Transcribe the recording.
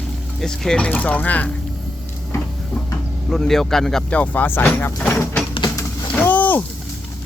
SK 125 รุ่นเดียวกันกับเจ้าฟ้าใสครับ โอ้